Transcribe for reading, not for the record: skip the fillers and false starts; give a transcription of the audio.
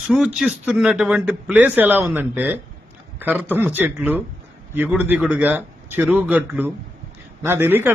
సూచిస్తున్నటువంటి place ఎలా ఉందంటే కర్తమ్మ చెట్లు, ఎగుడు దిగుడుగా చెరువు గట్లు. నా తెలియక.